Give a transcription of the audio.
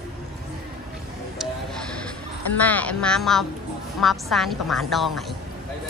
អេម៉ាមកផ្សារនេះប្រហែលដងហើយ?